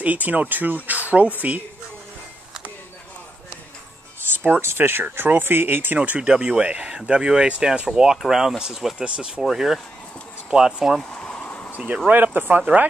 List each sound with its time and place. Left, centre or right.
0.0 s speech: right
4.3 s speech: right
5.9 s speech: right
11.1 s a sound: left
11.4 s a sound: left
12.4 s speech: right